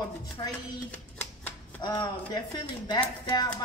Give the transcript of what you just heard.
Or betrayed. They're feeling backstabbed.